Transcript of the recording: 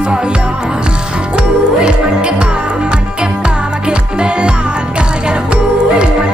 For ya. Ooh, ma che ba, ma che ba, ma che bella. Gotta get ooh.